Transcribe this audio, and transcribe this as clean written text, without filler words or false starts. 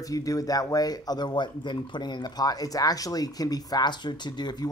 If you do it that way, other than putting it in the pot. It's actually can be faster to do if you